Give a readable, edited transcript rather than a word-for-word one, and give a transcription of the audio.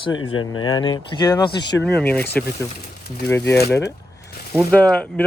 Üzerine. Yani Türkiye'de nasıl işliyor bilmiyorum Yemek Sepeti ve diğerleri. Burada biraz